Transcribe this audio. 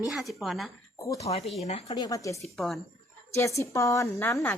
นี่50ปอนด์นะครูถอยไปอีกนะเขาเรียกว่า70ปอนด์70ปอนด์น้ำหนัก